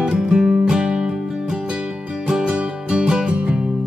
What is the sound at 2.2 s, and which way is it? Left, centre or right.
Music, centre.